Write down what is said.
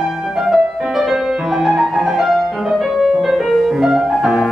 (no speech)